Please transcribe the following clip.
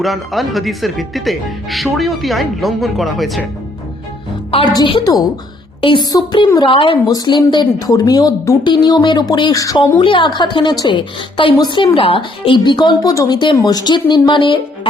কুরআন আল হাদিসের ভিত্তিতে শরীয়তি আইন লঙ্ঘন করা হয়েছে। আর যেহেতু এই সুপ্রিম রায় মুসলিমদের ধর্মীয় দুটি নিয়মের উপরে সমূলে আঘাত এনেছে, তাই মুসলিমরা এই বিকল্প জমিতে মসজিদ নির্মাণে